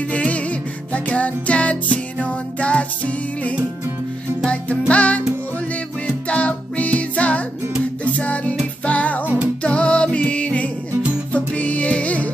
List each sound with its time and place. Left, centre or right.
0.1 s music: centre
9.2 s music: right
9.6 s music: centre